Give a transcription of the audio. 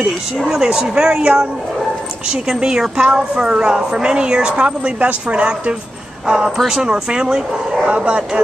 She really is. She's very young. She can be your pal for many years, probably best for an active person or family, but